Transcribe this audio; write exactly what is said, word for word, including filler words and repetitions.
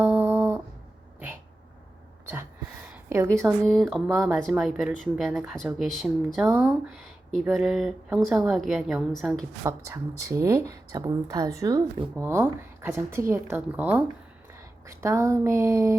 네. 자, 여기서는 엄마와 마지막 이별을 준비하는 가족의 심정, 이별을 형상화하기 위한 영상 기법 장치, 자, 몽타주, 요거 가장 특이했던 거. 그 다음에.